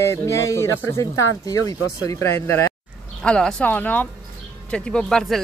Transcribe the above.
Miei rappresentanti, io vi posso riprendere. Allora, sono, cioè, tipo barzellette.